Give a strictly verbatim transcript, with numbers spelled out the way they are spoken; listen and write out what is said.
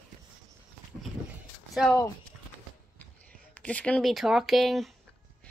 So, just gonna be talking.